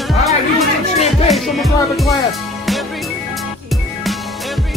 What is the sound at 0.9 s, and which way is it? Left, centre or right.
Music, centre.